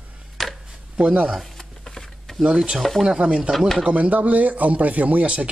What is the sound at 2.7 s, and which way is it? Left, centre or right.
Speech, centre.